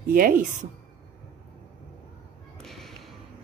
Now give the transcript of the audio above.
E é isso.